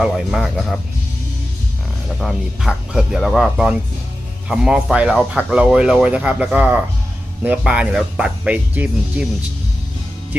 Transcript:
อร่อยมากนะครับ แล้วก็มีผักเผือกเดี๋ยวเราก็ตอน ทำหม้อไฟเราเอาผักโรยโรยนะครับ แล้วก็ เนื้อปลาเนี่ยเราตัดไปจิ้มจิ้ม